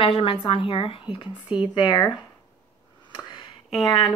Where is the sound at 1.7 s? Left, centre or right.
Left.